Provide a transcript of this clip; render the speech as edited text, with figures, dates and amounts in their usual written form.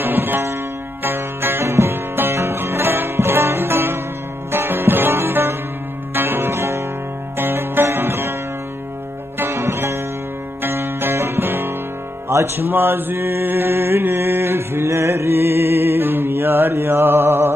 Açma zülüflerin yar yar.